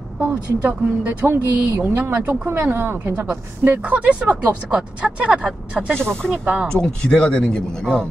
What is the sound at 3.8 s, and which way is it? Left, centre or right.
Speech, right.